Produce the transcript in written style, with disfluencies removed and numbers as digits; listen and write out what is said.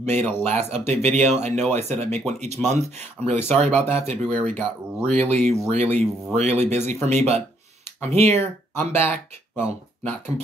Made a last update video. I know I said I'd make one each month. I'm really sorry about that. February got really, really, really busy for me, but I'm here. I'm back. Well, not completely.